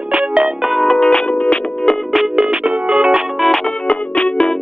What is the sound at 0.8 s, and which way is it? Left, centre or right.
Music, centre.